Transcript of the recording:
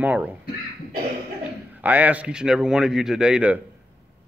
Tomorrow. I ask each and every one of you today to